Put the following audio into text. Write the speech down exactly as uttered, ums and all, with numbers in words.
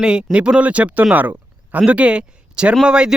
నిపుణులు చెప్తున్నారు. అందుకే చర్మ వైద్య.